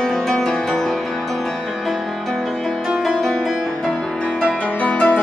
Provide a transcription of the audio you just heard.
(no speech)